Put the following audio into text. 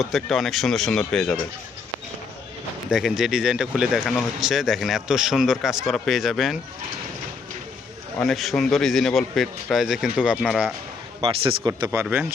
প্রত্যেকটা অনেক সুন্দর সুন্দর পেয়ে যাবেন। দেখেন যে ডিজাইনটা খুলে দেখানো হচ্ছে, দেখেন এত সুন্দর কাজ করা পেয়ে যাবেন। অনেক সুন্দর রিজনেবল প্রাইসে কিন্তু আপনারা পারচেস করতে পারবেন।